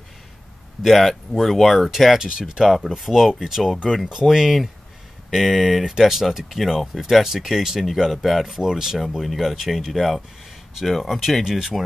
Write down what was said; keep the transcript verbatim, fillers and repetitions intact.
that where the wire attaches to the top of the float, it's all good and clean. And if that's not the, you know, if that's the case, then you got a bad float assembly and you gotta change it out. So I'm changing this one.